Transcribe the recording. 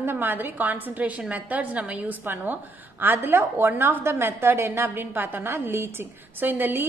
இந்த மாதிரி concentration methods நம்ம யூஸ் பண்ணுவோம். அதுல one of the method என்ன அப்படின்னு பார்த்தோம்னா லீச்சிங். ஸோ இந்த